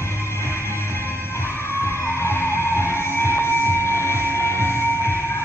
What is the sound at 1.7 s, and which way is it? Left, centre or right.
Music, left.